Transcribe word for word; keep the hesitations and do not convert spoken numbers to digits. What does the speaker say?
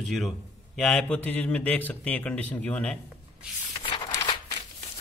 zero. या hypothesis में देख सकते हैं कंडीशन गिवन है।